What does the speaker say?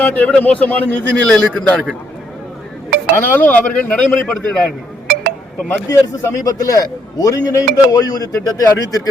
நாட்டை விட மோசமான நிதி நிலையில் இருக்கின்றார்கள். ஆனாலும் அவர்கள் நடைமுறைப்படுத்துகிறார்கள். இப்ப மத்திய அரசு சமீபத்தில் ஒருங்கிணைந்த ஓய்வூதிய திட்டத்தை அறிவித்திருக்கிறது.